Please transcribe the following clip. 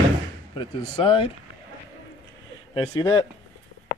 Put it to the side. You see that?